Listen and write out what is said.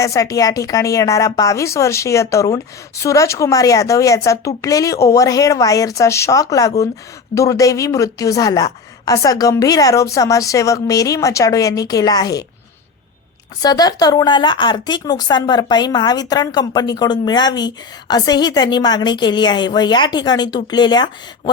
साठी या ठिकाणी येणारा 22 वर्षीय तरुण सूरजकुमार यादव याचा तुटलेली ओव्हरहेड वायरचा शॉक लागून दुर्दैवी मृत्यू झाला, असा गंभीर आरोप समाजसेवक मेरी मचाडो यांनी केला आहे. सदर तरुणाला आर्थिक नुकसान भरपाई महावितरण कंपनीकडून मिळावी, असेही त्यांनी मागणी केली आहे व या ठिकाणी तुटलेल्या.